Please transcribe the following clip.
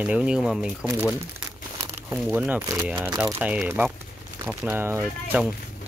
Nếu như mà mình không muốn là phải đau tay để bóc hoặc là trông.